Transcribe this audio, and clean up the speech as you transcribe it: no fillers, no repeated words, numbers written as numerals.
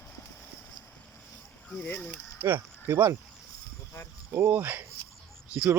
นี่เด้หนึ่ง เออ ถือบ้าน บ่ทัน โอ้ย ขี้สูด